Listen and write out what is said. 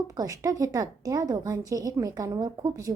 कष्ट घेतात. त्या दोघांचे एकमेकांवर खूप जीव.